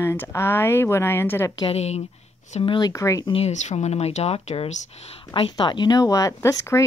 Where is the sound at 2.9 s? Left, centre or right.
Left.